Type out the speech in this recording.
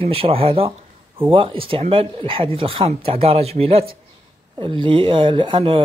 المشروع هذا هو استعمال الحديد الخام تاع كراج بيلات اللي الآن.